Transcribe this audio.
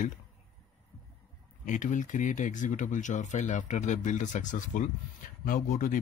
It will create an executable jar file after the build is successful. Now go to the